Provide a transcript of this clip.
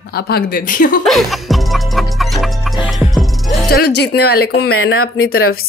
आप हक देती हो। चलो जीतने वाले को मैं ना अपनी तरफ।